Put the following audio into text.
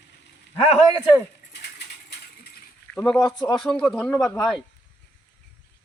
হ্যাঁ, হয়ে গেছে। তোমাকে অসংখ্য ধন্যবাদ ভাই।